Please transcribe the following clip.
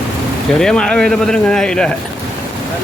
ചെറിയ മഴ പെയ്തപ്പോൾ ഇങ്ങനെ ആയില്ലേ.